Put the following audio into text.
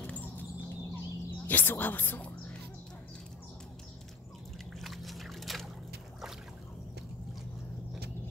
อย่าสู้เอา สู้